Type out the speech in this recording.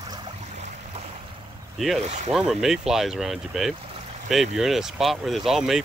You got a swarm of mayflies around you, babe. Babe, you're in a spot where there's all